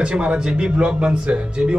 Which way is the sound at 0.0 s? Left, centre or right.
Right.